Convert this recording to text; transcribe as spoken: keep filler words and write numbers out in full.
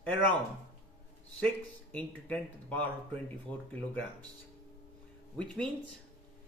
Around six into ten to the power of twenty-four kilograms, which means